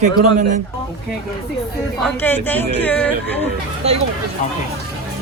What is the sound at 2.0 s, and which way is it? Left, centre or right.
Speech, centre.